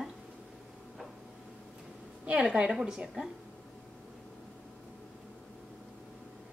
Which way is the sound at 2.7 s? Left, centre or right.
Centre.